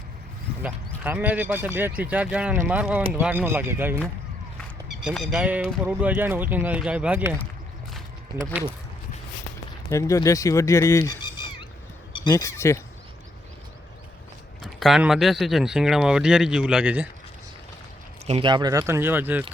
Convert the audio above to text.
એટલે સામેથી પાછા 2થી 4 જણાને મારવા હોય ને તો વાર ન લાગે ગાયુંને, કેમ કે ગાય ઉપર ઉડવા જાય ને ઓચિંતાથી ગાય ભાગે એટલે પૂરું. એક જો દેશી વઢિયારી મિક્સ છે, કાનમાં દેશી છે ને શિંગડામાં વઢિયારી જેવું લાગે છે, કેમ કે આપણે રતન જેવા જે.